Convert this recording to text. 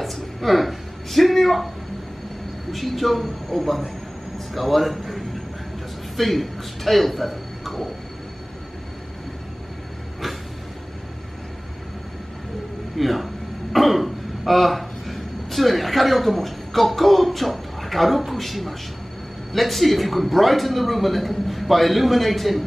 うん。真には不死鳥の尾羽が使われている。Just a phoenix tail feather call. Yeah. 常に明かりを灯して、ここをちょっと明るくしましょう。Let's see if you can brighten the room a little by illuminating.